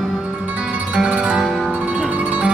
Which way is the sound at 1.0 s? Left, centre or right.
Right.